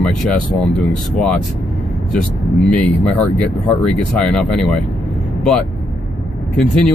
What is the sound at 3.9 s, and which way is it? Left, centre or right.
Speech, centre.